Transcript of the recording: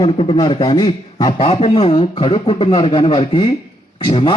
అనుకుంటున్నారు కానీ ఆ పాపము కడుక్కుంటున్నారు కానీ వారికి క్షమా.